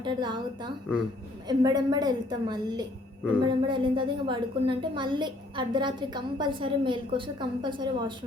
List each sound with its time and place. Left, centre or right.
0.0 s a woman's voice: centre